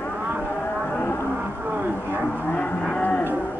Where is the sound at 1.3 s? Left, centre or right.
Right.